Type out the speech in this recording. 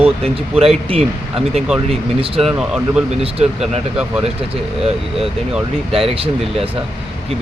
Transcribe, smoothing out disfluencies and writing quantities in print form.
तेंची पुराय टीम आमी तांकां ऑलरेडी मिनिस्टरान, ऑनरेबल मिनिस्टर कर्नाटका फॉरेस्टाचे, तेणी ऑलरेडी डायरेक्शन दिल्लें आसा की.